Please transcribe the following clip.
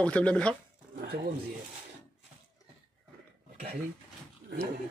قلت بلا ملحة؟ هو مزيان. الكحلي ديالي.